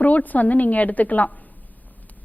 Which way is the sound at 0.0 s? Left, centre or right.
Left.